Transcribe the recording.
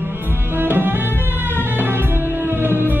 (no speech)